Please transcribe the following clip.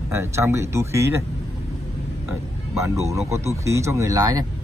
Đấy, trang bị túi khí đây. Đấy, bản đủ nó có túi khí cho người lái này.